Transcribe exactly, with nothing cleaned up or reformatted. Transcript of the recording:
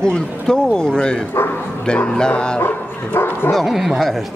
Cultore dell'arte, non maestro.